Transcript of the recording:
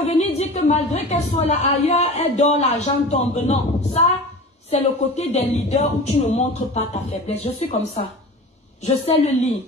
Venir dire que malgré qu'elle soit là ailleurs, elle dort, l'argent tombe. Non, ça, c'est le côté des leaders où tu ne montres pas ta faiblesse. Je suis comme ça. Je sais le lire.